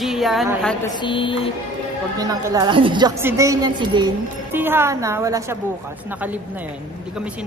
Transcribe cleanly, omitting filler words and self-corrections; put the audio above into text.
Gian, at si... Huwag niyo nang kilala ni Jack. Si Dane yan, si Dane. Si Hana, wala siya bukas. Nakalib na yun. Hindi kami.